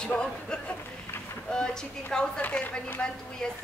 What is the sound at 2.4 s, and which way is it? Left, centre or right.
Speech, left.